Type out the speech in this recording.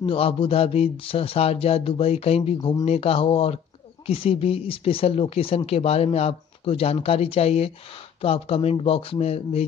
Abu Dhabi, Sharjah, Dubai कहीं भी घूमने का हो और किसी भी स्पेशल लोकेशन के बारे में आपको जानकारी चाहिए तो आप कमेंट बॉक्स में।